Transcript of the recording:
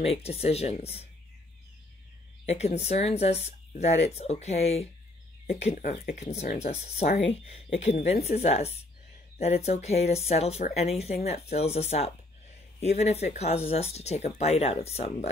Make decisions. It concerns us that it's okay. It concerns us, sorry. It convinces us that it's okay to settle for anything that fills us up, even if it causes us to take a bite out of somebody.